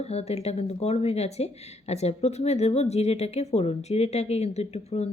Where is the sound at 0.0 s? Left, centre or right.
Left.